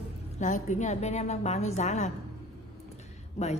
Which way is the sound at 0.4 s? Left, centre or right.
Left.